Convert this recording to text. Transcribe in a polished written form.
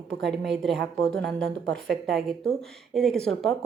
ಉಪ್ಪು ಕಡಿಮೆ ಇದ್ದರೆ ಹಾಕ್ಬೋದು, ನಂದಂತೂ ಪರ್ಫೆಕ್ಟ್ ಆಗಿತ್ತು. ಇದಕ್ಕೆ ಸ್ವಲ್ಪ.